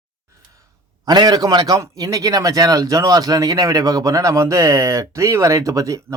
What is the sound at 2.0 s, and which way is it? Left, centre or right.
Speech, right.